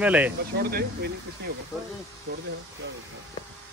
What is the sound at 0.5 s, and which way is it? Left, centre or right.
Speech, right.